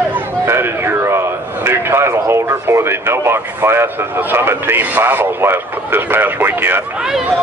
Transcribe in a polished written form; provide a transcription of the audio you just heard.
That is your new title holder for the No Box class in the Summit Team Finals this past weekend.